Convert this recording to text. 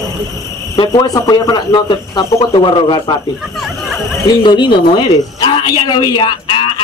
¿Me puedes apoyar para...? No, tampoco te voy a rogar, papi. Lindo, lindo no eres. Ah, ya lo vi, ya.